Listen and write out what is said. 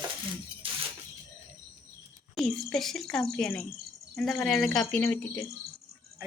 ഈ സ്പെഷ്യൽ കാപ്പിയാണേ. എന്താ പറയാനുള്ള കാപ്പീനെ പറ്റിയിട്ട്?